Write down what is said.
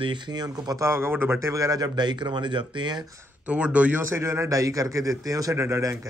देख रही हैं उनको पता होगा, वो दुपट्टे वगैरह जब डाई करवाने जाते हैं तो वो डोइयों से जो है ना डाई करके देते हैं, उसे डंडा डैंग।